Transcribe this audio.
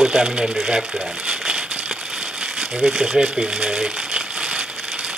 Tämä menee nyt räpläämistä. Ja vittu repii ne rikki.